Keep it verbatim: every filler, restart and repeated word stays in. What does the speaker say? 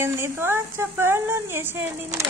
Itu aja balon ya Selin.